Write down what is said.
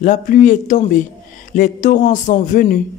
La pluie est tombée, les torrents sont venus.